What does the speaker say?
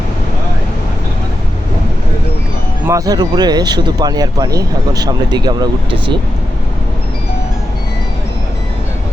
মাথার উপরে শুধু পানি আর পানি। এখন সামনের দিকে আমরা উঠতেছি।